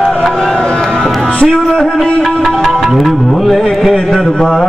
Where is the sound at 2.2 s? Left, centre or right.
Centre.